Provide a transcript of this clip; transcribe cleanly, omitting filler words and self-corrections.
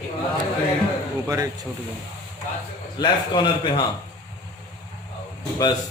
ऊपर एक छूट गया। लेफ्ट कॉर्नर पे, हाँ बस।